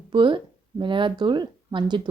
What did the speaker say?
உப்பு, மிளகாத்தூள், மஞ்சத்தூள்.